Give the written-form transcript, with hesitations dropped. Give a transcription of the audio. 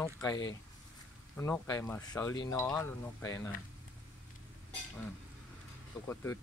Noob qes, lub noob qes mas sawv li no, lub noob qes na. Tus ko tw.